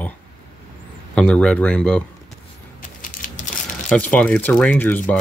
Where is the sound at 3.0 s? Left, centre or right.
Left.